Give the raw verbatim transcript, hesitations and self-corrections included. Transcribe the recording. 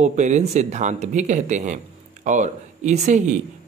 Oparin सिद्धांत भी कहते हैं और इसे ही।